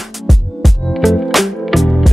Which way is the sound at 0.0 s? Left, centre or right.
Centre.